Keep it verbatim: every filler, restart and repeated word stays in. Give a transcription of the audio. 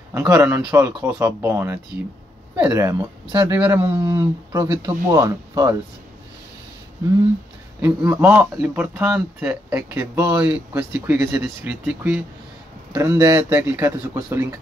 Ancora non c'ho il coso abbonati. Vedremo, se arriveremo a un profitto buono, forse. Mm. Ma l'importante è che voi, questi qui che siete iscritti qui, prendete, cliccate su questo link.